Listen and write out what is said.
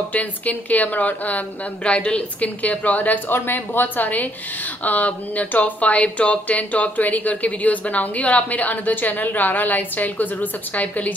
10 skin care, bridal skin care products, और मैं बहुत सारे top 5, top 10, top 20 करके वीडियोस बनाऊंगी। और आप मेरे अनदर चैनल रारा लाइफस्टाइल को जरूर सब्सक्राइब कर लीजिए।